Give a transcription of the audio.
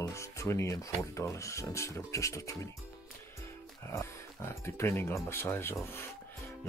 $20 and $40 instead of just a 20, depending on the size of your.